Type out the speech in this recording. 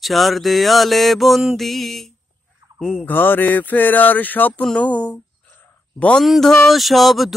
চার দেয়ালে বন্দি, ঘরে ফেরার স্বপ্ন বন্ধ সব।